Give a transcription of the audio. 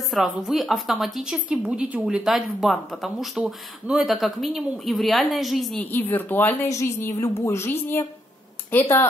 Сразу вы автоматически будете улетать в бан, потому что, ну, это как минимум и в реальной жизни, и в виртуальной жизни, и в любой жизни. Это